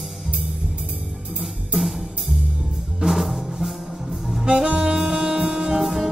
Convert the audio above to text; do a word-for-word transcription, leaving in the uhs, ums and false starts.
(no speech)